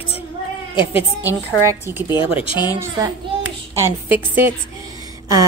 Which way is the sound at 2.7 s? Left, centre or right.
Centre.